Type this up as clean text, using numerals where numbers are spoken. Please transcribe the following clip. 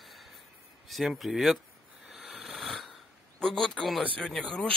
Всем привет. Погодка у нас сегодня хорошая.